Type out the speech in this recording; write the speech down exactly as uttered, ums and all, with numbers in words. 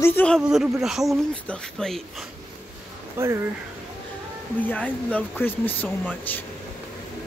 They still have a little bit of Halloween stuff, but whatever. But yeah, I love Christmas so much.